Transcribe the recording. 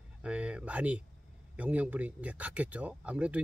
많이 영양분이 이제 갔겠죠. 아무래도.